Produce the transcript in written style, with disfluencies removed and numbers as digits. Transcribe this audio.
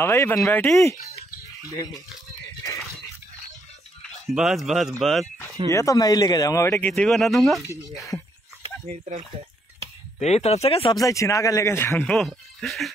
हाँ भाई बन बैठी। देखो बस बस बस, ये तो मैं ही लेके जाऊंगा बेटे, किसी को ना दूंगा। मेरी तरफ से, तेरी तरफ से क्या सबसे छिना कर लेके जाऊंगा।